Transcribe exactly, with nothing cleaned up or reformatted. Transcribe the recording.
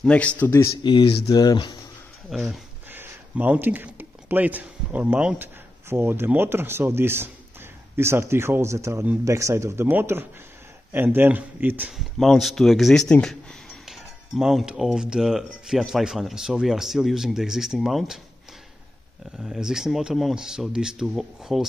Next to this is the uh, mounting plate or mount for the motor. So this, these are three holes that are on the back side of the motor, and then it mounts to existing mount of the Fiat five hundred. So we are still using the existing mount, uh, existing motor mount. So these two holes.